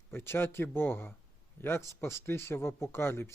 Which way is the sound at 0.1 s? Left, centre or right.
Left.